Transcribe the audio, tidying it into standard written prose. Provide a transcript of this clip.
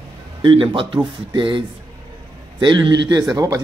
Eux, ils n'aiment pas trop foutaise. C'est l'humilité, ça fait pas partie.